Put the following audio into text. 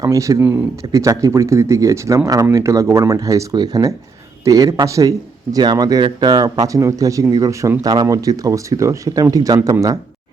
আমি সেদিন একটি চাকরি পরীক্ষা দিতে গিয়েছিলাম আরমানিটোলা government high school এখানে। তো এর পাশেই যে আমাদের একটা প্রাচীন ঐতিহাসিক নিদর্শন তারা মসজিদ অবস্থিত, সেটা আমি ঠিক জানতাম না।